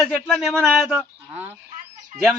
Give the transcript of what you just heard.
કેટલા મહેમાન આયા તો? હા. જેમ.